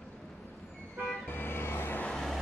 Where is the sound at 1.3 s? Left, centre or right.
Left.